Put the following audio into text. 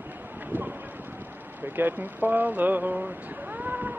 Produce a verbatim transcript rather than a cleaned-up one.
We're getting followed.